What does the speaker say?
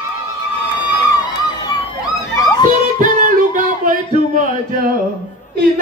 Siri kere lugambo itumojo.